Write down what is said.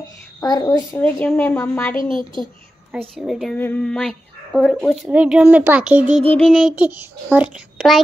और उस वीडियो में मम्मा भी नहीं थी और इस वीडियो में मम्मा है और उस वीडियो में पाखी दीदी भी नहीं थी और पढ़ाई।